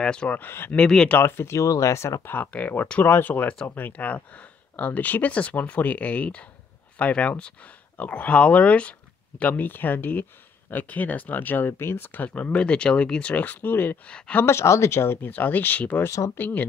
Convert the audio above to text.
Less, or maybe $1.50 or less out of pocket, or $2 or less, something like that. The cheapest is $1.48, 5 ounce. Crawlers, gummy candy. Okay, that's not jelly beans, because remember the jelly beans are excluded. How much are the jelly beans? Are they cheaper or something?